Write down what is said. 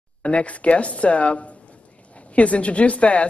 Our next guest, he's introduced there.